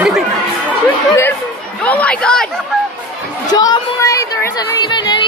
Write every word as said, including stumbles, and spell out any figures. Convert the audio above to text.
Oh my god! John Way, there isn't even any.